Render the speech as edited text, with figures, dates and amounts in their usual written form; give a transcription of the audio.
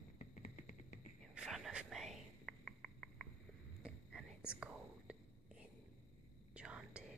In front of me, and it's called Enchanted.